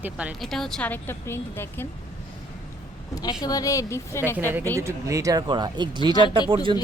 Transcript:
পারেন। এটা হচ্ছে আরেকটা প্রিন্ট দেখেন, একেবারে ডিফারেন্ট একটা দেখেন, এটা কিন্তু একটু গ্লিটার করা, এই গ্লিটারটা পর্যন্ত।